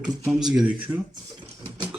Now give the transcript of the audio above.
Oturtmamız gerekiyor.